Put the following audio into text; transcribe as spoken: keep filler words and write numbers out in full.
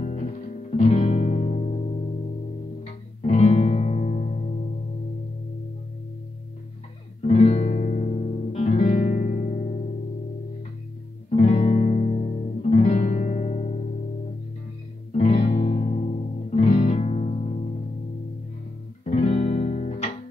(no speech)